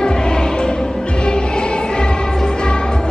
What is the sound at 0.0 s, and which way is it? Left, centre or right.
Music, centre.